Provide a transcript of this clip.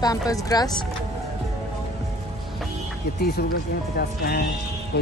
Pampas grass. ये 30 रुपये के हैं, 50 के हैं।